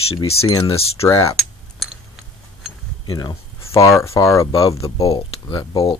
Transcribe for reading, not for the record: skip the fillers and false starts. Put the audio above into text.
Should be seeing this strap, you know, far, far above the bolt. That bolt